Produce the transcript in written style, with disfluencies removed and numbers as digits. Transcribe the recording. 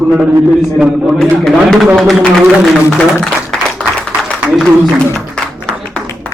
ఉన్నాడని చెప్పేసి మీరు అనుకోండి. మీకు ఎలాంటి ప్రాబ్లం ఉన్నా కూడా నేను వస్తా, నేను చూసుకుంటాను.